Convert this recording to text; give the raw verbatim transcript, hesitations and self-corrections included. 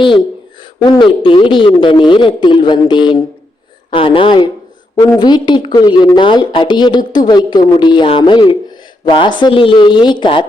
உன்னை தேடி இந்த நேரத்தில் வந்தேன். ஆனால் உன் வீட்டிற்குள் என்னால் அடியெடுத்து வைக்க முடியாமல் வாசலிலேயே காத்து.